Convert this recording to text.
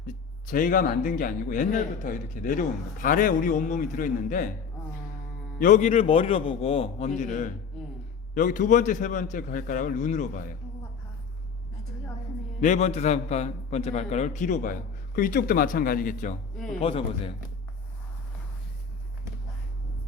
제가 만든 게 아니고 옛날부터 이렇게 내려온 거예요. 발에 우리 온몸이 들어있는데 여기를 머리로 보고 엄지를 여기 두 번째, 세 번째 발가락을 눈으로 봐요. 아파. 저기 아프네. 네 번째, 다섯 번째 발가락을 귀로 봐요. 그럼 이쪽도 마찬가지겠죠. 네. 벗어보세요.